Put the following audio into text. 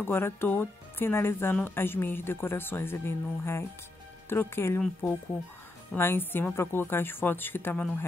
Agora tô finalizando as minhas decorações ali no rack. Troquei ele um pouco lá em cima para colocar as fotos que estavam no rack.